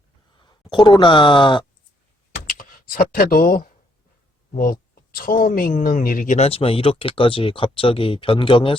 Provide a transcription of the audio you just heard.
코로나 사태도 뭐 처음 있는 일이긴 하지만 이렇게까지 갑자기 변경해서.